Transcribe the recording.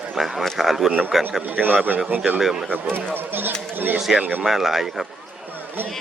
มาถ่ารุ่นน้ำกันครับอีกจังน้อยเพิ่นก็คงจะเริ่มนะครับผม วันนี้เซียนกับมาหลายอยู่ครับ